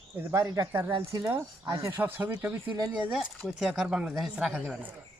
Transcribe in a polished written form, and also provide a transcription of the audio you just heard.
ওই যে বাড়ির ডাক্তার ছিল, আসে সব ছবি টবি তুলে নিয়ে যায়, কইছে এখন বাংলাদেশে রাখা যাবে না।